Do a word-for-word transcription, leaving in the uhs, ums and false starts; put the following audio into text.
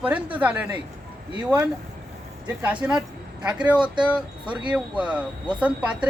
पर्यंत झालं नाही. इवन जे काशीनाथ ठाकरे होते, स्वर्गीय व- वसंत पात्रे.